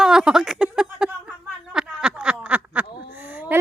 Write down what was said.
ออก ก็จองทำบ้านนอกดาวต่อ โอ้